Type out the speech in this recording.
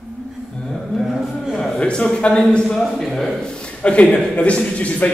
It's all cunning stuff, you know. Okay, now this introduces very